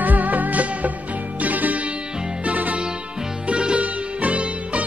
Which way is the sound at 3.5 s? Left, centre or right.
Right.